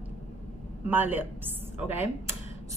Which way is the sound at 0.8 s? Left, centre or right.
Centre.